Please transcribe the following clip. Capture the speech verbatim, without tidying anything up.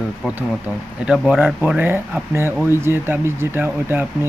প্রথমত এটা ভরার পরে আপনি ওই যে তাবিজ যেটা, ওইটা আপনি।